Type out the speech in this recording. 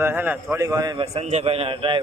છે ને થોડીક વાર સંજયભાઈના ડ્રાઈવ.